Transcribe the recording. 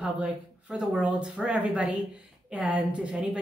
Public, for the world, for everybody. And if anybody